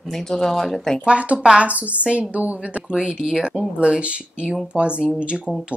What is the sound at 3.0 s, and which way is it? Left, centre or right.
A woman's voice, centre.